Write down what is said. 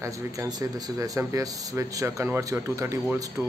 As we can see, this is SMPS, which converts your 230 volts to